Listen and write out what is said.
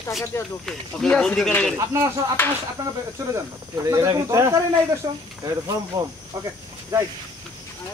আপনারা আপনারা চলে যান, আপনাদের কোনো দরকারই নাই দেশ। ফর্ম। ওকে, যাই।